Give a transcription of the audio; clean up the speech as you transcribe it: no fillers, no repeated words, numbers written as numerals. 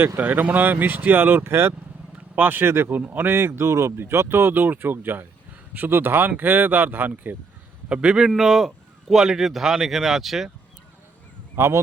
একটা এটা মনে হয় মিষ্টি আলুর ক্ষেত। পাশে দেখুন অনেক দূর অবধি, যত দূর চোখ যায় শুধু ধান ক্ষেত আর ধান ক্ষেত। আর বিভিন্ন কোয়ালিটির ধান এখানে আছে। আমন।